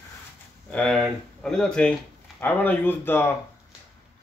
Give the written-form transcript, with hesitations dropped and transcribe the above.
And another thing, I want to use the